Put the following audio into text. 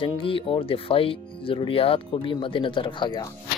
जंगी और दिफाई ज़रूरियात को भी मद्देनज़र रखा गया।